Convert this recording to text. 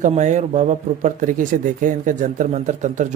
कमाए और बाबा प्रॉपर तरीके से देखे इनके जंतर मंतर तंत्र।